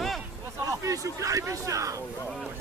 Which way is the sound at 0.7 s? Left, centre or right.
Right.